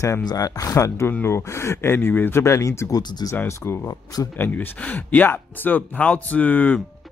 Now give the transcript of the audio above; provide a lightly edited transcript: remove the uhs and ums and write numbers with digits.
Terms. I don't know. Anyways, probably I need to go to design school. But anyways, yeah. So how to